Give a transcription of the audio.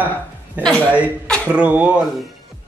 Mírala ahí, Rubol.